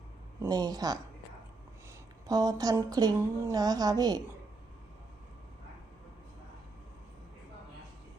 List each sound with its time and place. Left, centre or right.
0.4 s a woman's voice: centre
2.2 s a woman's voice: centre